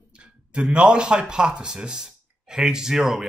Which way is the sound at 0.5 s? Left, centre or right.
Centre.